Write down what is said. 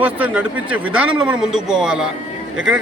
వ్యవస్థ నడిపించే విధానంలో మనం ముందుకు పోవాలా. ఎక్కడ.